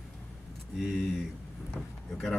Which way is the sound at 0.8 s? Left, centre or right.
Centre.